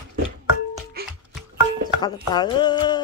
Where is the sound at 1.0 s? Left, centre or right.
Right.